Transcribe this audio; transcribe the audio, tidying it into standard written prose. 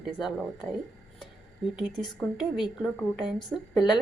Dissolve అవుతాయి. ఈ tea తీసుకుంటే వీక్లో 2 టైమ్స్ పిల్లలకి.